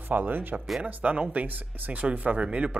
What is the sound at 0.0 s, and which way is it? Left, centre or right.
Speech, right.